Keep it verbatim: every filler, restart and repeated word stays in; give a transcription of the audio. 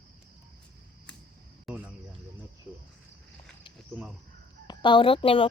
Nang iyang gamot, so ato nga. Paurot nimo.